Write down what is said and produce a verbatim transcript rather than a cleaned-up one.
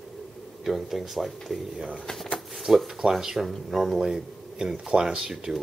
Doing things like the uh, flipped classroom. Normally in class you do